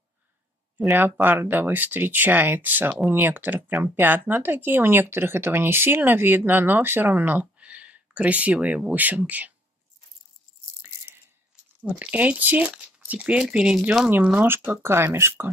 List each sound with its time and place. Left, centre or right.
0.9 s speech: right
11.8 s speech: right
13.4 s speech: centre
14.4 s speech: right